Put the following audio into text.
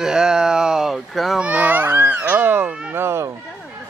Out. Come on. Oh no.